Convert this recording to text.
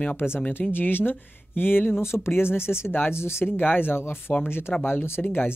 O apresamento indígena, e ele não supria as necessidades dos seringais, a forma de trabalho dos seringais.